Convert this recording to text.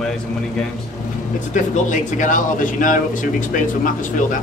Ways and winning games. It's a difficult league to get out of, as you know. Obviously, we've experienced with Macclesfield.